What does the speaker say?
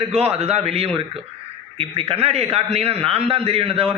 இருக்கோ அதுதான் வெளியும் இருக்கும். இப்படி கண்ணாடியை காட்டினீங்கன்னா நான் தான் தெரியும் தவிர.